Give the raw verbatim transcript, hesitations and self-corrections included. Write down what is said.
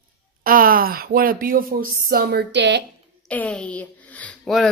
Ah, what a beautiful summer day. What a